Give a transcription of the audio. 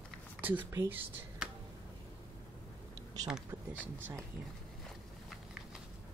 Toothpaste. Just want to put this inside here.